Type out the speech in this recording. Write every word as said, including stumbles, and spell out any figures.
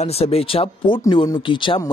विधानसभेच्या पोटनिवडणुकीच्या.